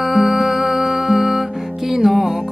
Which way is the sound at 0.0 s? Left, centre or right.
Centre.